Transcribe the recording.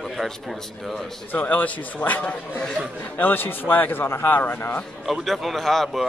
What Patrick Peterson does. So LSU swag is on a high right now. We're definitely on the high, but